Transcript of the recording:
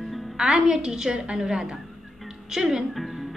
I am your teacher Anuradha. Children,